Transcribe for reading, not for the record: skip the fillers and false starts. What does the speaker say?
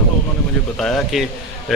तो उन्होंने मुझे बताया कि